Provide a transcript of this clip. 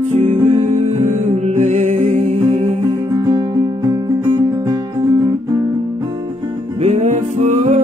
Too late. Before.